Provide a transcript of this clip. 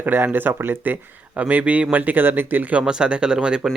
अंडे सापडलेत ते may be multi colour निघतील किंवा मग साध्या कलरमध्ये पण.